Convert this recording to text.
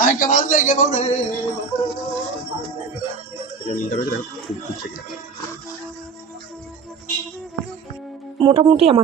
এটা নীলটা রয়েছে, দেখো খুব ফুটছে কিনা। মোটামুটি আমার।